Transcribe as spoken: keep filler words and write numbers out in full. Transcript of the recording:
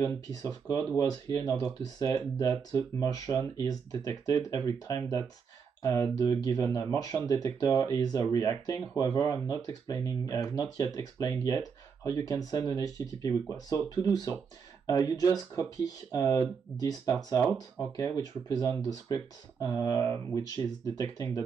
Piece of code was here in order to say that motion is detected every time that uh, the given motion detector is uh, reacting. However, I'm not explaining, I have not yet explained yet how you can send an H T T P request. So to do so, uh, you just copy uh, these parts out, okay, which represent the script uh, which is detecting that